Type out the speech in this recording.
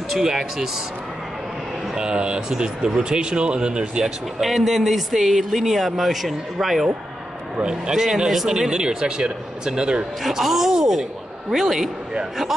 Two axis. So there's the rotational, and then there's the X. And then there's the linear motion rail. Right. Actually, no, that's not even linear. It's actually it's another. It's another spinning one. Really? Yeah.